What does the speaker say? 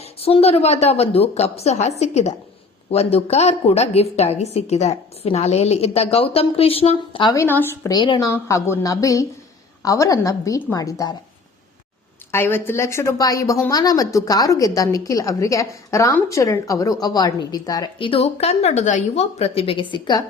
ಸುಂದರವಾದ ಒಂದು ಕಪ್ ಸಹ ಸಿಕ್ಕಿದೆ. ಒಂದು ಕಾರ್ ಕೂಡ ಗಿಫ್ಟ್ ಆಗಿ ಸಿಕ್ಕಿದೆ. ಫಿನಾಲೆಯಲ್ಲಿ ಇದ್ದ ಗೌತಮ್ ಕೃಷ್ಣ, ಅವಿನಾಶ್, ಪ್ರೇರಣಾ ಹಾಗೂ ನಬೀಲ್ ಅವರನ್ನ ಬೀಟ್ ಮಾಡಿದ್ದಾರೆ. 50 ಲಕ್ಷ ರೂಪಾಯಿ ಬಹುಮಾನ ಮತ್ತು ಕಾರು ಗೆದ್ದ ನಿಖಿಲ್ ಅವರಿಗೆ ರಾಮಚರಣ್ ಅವರು ಅವಾರ್ಡ್ ನೀಡಿದ್ದಾರೆ. ಇದು ಕನ್ನಡದ ಯುವ ಪ್ರತಿಭೆಗೆ ಸಿಕ್ಕ.